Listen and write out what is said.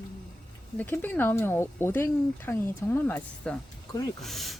근데 캠핑 나오면 오뎅탕이 정말 맛있어. 그러니까.